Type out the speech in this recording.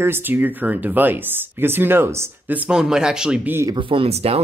To your current device. Because who knows, this phone might actually be a performance downgrade.